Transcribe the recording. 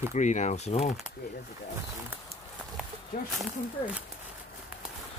Greenhouse and all. Yeah, it does a bit. Josh, can you come through?